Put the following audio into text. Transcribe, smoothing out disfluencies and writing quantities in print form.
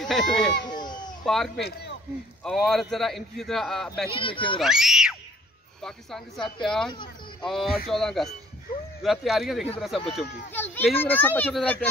Park में। और ज़रा इनकी ज़रा मैचिंग देखें ज़रा, पाकिस्तान के साथ प्यार और 14 अगस्त, ज़रा तैयारियां देखें ज़रा सब बच्चों की। लेकिन ज़रा सब बच्चों के ज़रा।